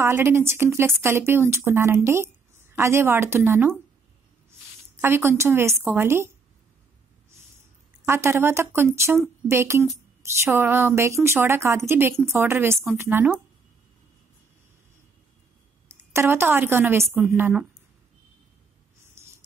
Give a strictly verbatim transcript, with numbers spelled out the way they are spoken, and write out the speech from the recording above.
Already నేను chicken flakes కలిపి ఉంచుకున్నానండి, అదే వాడుతున్నాను. అవి కొంచెం వేసుకోవాలి. ఆ తర్వాత కొంచెం baking show baking soda కాదు ఇది, బేకింగ్ పౌడర్ వేసుకుంటున్నాను. తర్వాత ఆరిగానో వేసుకుంటున్నాను.